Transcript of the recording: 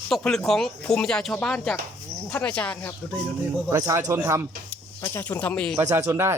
ตกผลึกของภูมิปัญญาชาวบ้านจากท่านอาจารย์ครับ ประชาชนทำ ประชาชนทำเอง ประชาชนได้